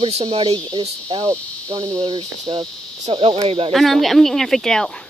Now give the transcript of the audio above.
Somebody just out, going in the wilderness and stuff. So don't worry about it. I know, I'm getting freaked out.